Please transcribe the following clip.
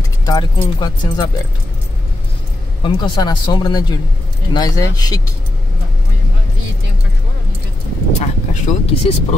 Hectare com 400 aberto. Vamos encostar na sombra, né, Dirley? Que nós é chique. Ih, tem um cachorro ali. Ah, cachorro que se.